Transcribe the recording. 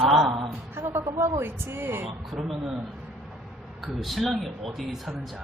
한국어 공부하고 있지. 아, 그러면은 그 신랑이 어디 사는지.